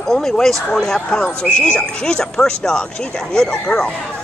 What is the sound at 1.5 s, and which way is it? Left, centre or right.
Speech, left.